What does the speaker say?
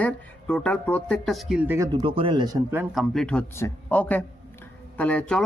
Total প্রত্যেকটা skill থেকে দুটো করে lesson plan complete হচ্ছে। ওকে, তাহলে চলো।